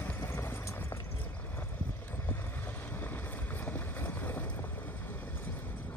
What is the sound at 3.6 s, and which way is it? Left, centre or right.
Boat, left.